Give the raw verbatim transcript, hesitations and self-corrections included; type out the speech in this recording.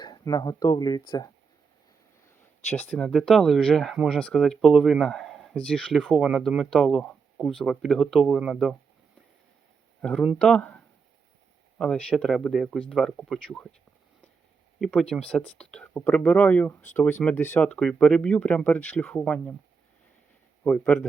Наготовлюється частина деталей, вже, можна сказати, половина зішліфована до металу кузова, підготовлена до ґрунта, але ще треба буде якусь дверку почухати. І потім все це тут поприбираю, сто вісімдесяткою переб'ю прямо перед шліфуванням. Ой, перед.